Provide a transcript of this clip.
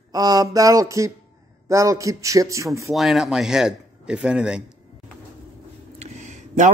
That'll keep chips from flying at my head, if anything. Now